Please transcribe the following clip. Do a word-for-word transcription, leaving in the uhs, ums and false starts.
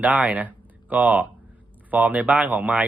ได้นะ ก็ ฟอร์มในบ้านของไม